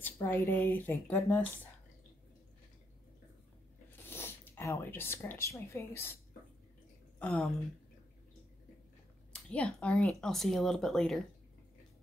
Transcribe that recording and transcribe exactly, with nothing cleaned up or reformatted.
It's Friday, thank goodness. Ow, I just scratched my face. Um, yeah, all right, I'll see you a little bit later.